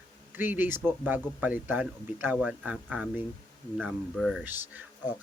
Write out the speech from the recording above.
3 days po bago palitan o bitawan ang aming numbers. Okay.